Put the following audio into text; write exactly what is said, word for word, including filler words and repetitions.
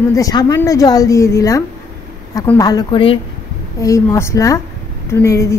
মধ্যে সামান্য জল দিয়ে দিলাম। এখন ভালো করে এই মশলা একটু নেড়ে দিচ্ছি।